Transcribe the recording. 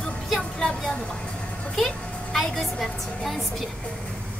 Dos bien plat, bien droit. Ok? Allez, go, c'est parti. Inspire.